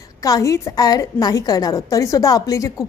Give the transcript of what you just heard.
काहीच ॲड नाही करणार आहोत. तरीसुद्धा आपले जे